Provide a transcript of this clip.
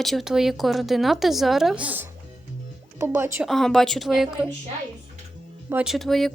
Бачив твої координати зараз. Побачу. Ага, бачу твої Переміщаюсь. Бачу твої.